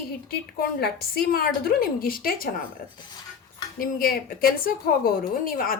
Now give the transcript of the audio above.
ಹಿಟ್ಟಿಟ್ಕೊಂಡು ಲಟ್ಸಿ ಮಾಡಿದ್ರೂ ನಿಮ್ಗೆ ಇಷ್ಟೇ ಚೆನ್ನಾಗಿ ಬರುತ್ತೆ. ನಿಮಗೆ ಕೆಲ್ಸಕ್ಕೆ ಹೋಗೋರು ನೀವು.